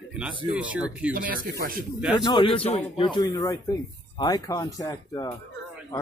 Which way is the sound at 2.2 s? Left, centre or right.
Centre.